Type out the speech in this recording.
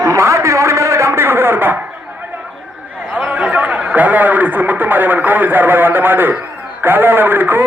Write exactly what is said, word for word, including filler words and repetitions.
மாட்டின் உரிமையாளர் கமிட்டி கொடுக்கிறாருப்பா. கல்லாலங்குடி ஸ்ரீ முத்துமாரியம்மன் கோவில் சார்பாக வந்த மாடு கல்லாலங்குடி.